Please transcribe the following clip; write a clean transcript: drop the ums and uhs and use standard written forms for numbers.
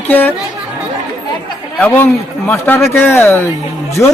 এবং মাস্টারকে জোর।